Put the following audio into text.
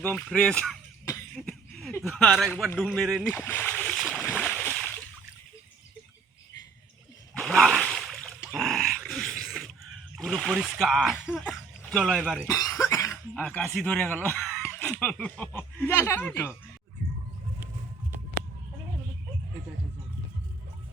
একদম ফ্রেশ। তো আর একবার ডুব মেরে নি। পুরো পরিষ্কার। চলো এবারে, আর কাশি ধরে গেল। উঠো।